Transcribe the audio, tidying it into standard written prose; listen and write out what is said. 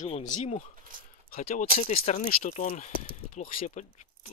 Жил он зиму. Хотя вот с этой стороны что-то он плохо себя.